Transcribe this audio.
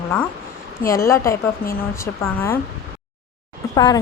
இங்கே எல்லா type of மீனும் வச்சுருப்பாங்க. பாருங்கள்.